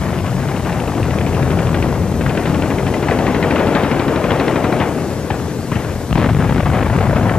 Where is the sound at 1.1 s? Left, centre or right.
Left.